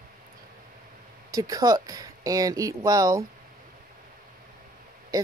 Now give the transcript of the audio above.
To cook and eat well.